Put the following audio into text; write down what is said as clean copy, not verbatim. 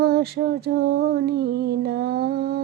Sajani.